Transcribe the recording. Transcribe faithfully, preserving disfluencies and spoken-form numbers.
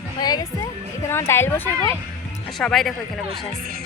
হয়ে গেছে, এখানে আমার ডাইল বসাবো। আর সবাই দেখো এখানে বসে আছে।